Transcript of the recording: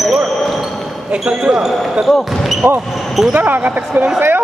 Oh, puta, kakatext ko lang sa'yo.